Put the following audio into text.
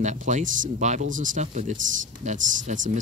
That place and Bibles and stuff, but that's a